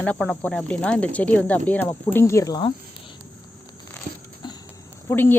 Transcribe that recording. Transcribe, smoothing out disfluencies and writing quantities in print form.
என்ன பண்ண போகிறேன் அப்படின்னா, இந்த செடியை வந்து அப்படியே நம்ம பிடுங்கிடலாம். பிடுங்கி.